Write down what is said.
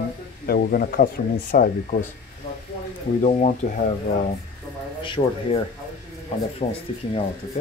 That we're gonna cut from inside because we don't want to have short hair on the front sticking out, okay?